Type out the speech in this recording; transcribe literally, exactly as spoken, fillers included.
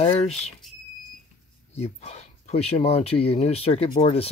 Wires, you push them onto your new circuit board.